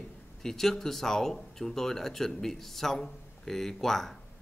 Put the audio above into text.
Thì trước thứ sáu chúng tôi đã chuẩn bị xong cái quả.